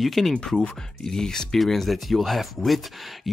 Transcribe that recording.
You can improve the experience that you'll have with